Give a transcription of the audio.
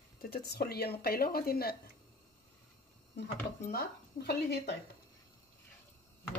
حتى تسخن ليا المقيله وغادي نهبط النار نخليه يطيب.